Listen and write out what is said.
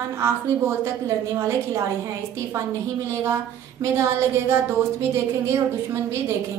आखिरी बॉल तक लड़ने वाले खिलाड़ी हैं। इस्तीफ़ा नहीं मिलेगा, मैदान लगेगा, दोस्त भी देखेंगे और दुश्मन भी देखेंगे।